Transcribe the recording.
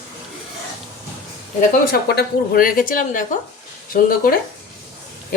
এরকম আমি সব কটা পুর ভরে রেখেছিলাম, দেখো সুন্দর করে।